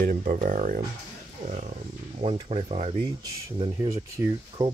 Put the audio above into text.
In Bavarium, 125 each. And then here's a cute